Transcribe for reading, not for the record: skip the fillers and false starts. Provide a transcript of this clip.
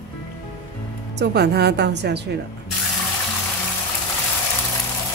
就把它倒下去了。